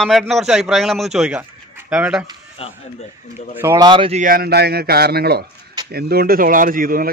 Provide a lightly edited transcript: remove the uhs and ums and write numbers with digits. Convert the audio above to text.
രാമേട്ടനെ കുറച്ച് അഭിപ്രായങ്ങൾ നമുക്ക് ചോദിക്കാം. രാമേട്ടാ, സോളാർ ചെയ്യാനുണ്ടായ കാരണങ്ങളോ, എന്തുകൊണ്ട് സോളാർ ചെയ്തു എന്നുള്ള.